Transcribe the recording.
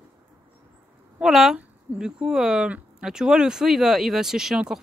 Voilà. Du coup, tu vois, le feu, il va sécher encore.